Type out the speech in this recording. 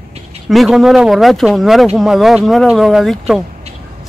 Mi hijo no era borracho, no era fumador, no era drogadicto.